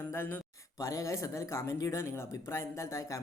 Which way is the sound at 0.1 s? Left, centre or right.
Left.